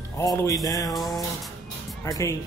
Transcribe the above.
All the way down. I can't.